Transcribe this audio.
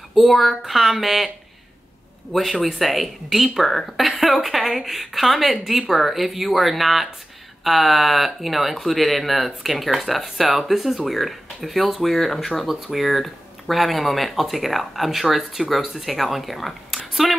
Or comment, what should we say? Deeper, okay? Comment deeper if you are not, you know, included in the skincare stuff. So this is weird. It feels weird. I'm sure it looks weird. We're having a moment. I'll take it out. I'm sure it's too gross to take out on camera. So anyway,